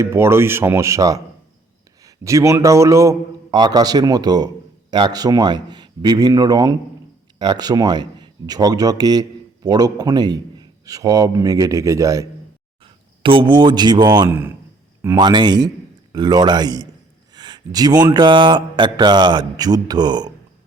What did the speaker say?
বড়ই সমস্যা। জীবনটা হলো আকাশের মতো, এক সময় বিভিন্ন রং, এক সময় ঝকঝকে, পরক্ষণেই সব মেঘে ঢেকে যায়। তবুও জীবন মানেই লড়াই। জীবনটা একটা যুদ্ধ।